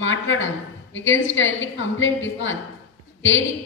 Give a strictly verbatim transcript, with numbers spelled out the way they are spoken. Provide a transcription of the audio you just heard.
మాట్లాడాలి, ఎగెన్స్ట్గా వెళ్ళి కంప్లైంట్ ఇవ్వాలి. దేనికి?